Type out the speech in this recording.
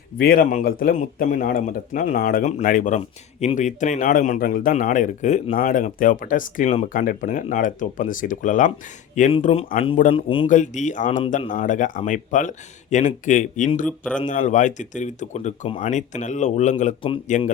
வீரமங்கலத்தில் முத்தமிழ் நாடகமன்றத்தினால் நாடகம் நடைபெறும். இன்று இத்தனை நாடக மன்றங்கள் தான் நாடகம் இருக்குது. நாடகம் தேவைப்பட்ட ஸ்க்ரீன் நம்ம கான்டாக்ட் பண்ணுங்கள், நாடகத்தை ஒப்பந்தம் செய்து கொள்ளலாம். என்றும் அன்புடன் உங்கள் டி ஆனந்தன் நாடக அமைப்பால் எனக்கு இன்று பிறந்தநாள் வாழ்த்து தெரிவித்துக் கொண்டிருக்கும் அனைத்து நல்ல உள்ளங்களுக்கும் எங்கள்.